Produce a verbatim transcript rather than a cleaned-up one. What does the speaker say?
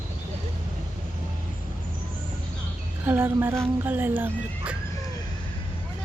Colour மரங்கள் எல்லாம் இருக்கு.